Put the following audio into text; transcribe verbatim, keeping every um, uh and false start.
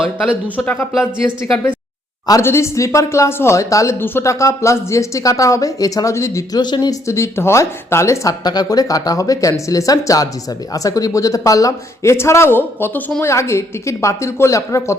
তাহলে দুশো টাকা প্লাস জিএসটি কাটবে। আর যদি স্লিপার ক্লাস হয়, তাহলে দুশো টাকা প্লাস জিএসটি কাটা হবে। এছাড়াও যদি দ্বিতীয় শ্রেণীর যদি হয়, তাহলে ষাট টাকা করে কাটা হবে ক্যান্সেলেশন চার্জ হিসাবে। আশা করি বোঝাতে পারলাম। এছাড়াও কত সময় আগে টিকিট বাতিল করলে আপনারা কত